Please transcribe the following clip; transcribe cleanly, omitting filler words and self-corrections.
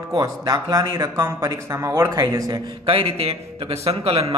Cos. દાખલાની રકમ પરીક્ષામાં ઓળખાઈ જશે. કઈ રીતે? તો કે સંકલનમાં.